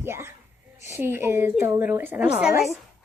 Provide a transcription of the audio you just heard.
Yeah. She is the littlest and I'm oldest.